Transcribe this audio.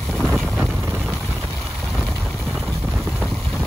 (no speech)